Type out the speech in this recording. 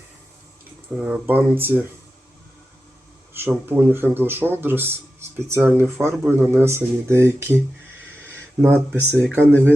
Банці шампуню Head and Shoulders спеціальною фарбою нанесені деякі надписи, яка не видно.